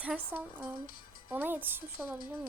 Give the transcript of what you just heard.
Dersem ona yetişmiş olabilir miyim?